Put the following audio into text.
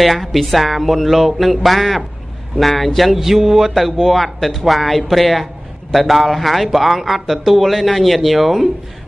ះពិសាមុនលោកនឹងបាបណា។ អញ្ចឹងយួរទៅវត្តទៅថ្វាយព្រះ ទៅដល់ហើយព្រះអង្គអត់ទទួលទេណាញាតិញោម។